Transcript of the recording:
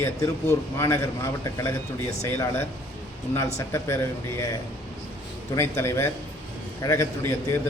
திருப்பூர் மாநகர் மாவட்ட கழகத்தினுடைய செயலாளர், முன்னாள் சட்டப்பேரவையினுடைய துணைத் தலைவர், கழகத்தினுடைய தேர்தல்.